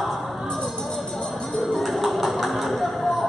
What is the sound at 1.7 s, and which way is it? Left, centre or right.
Tap, centre.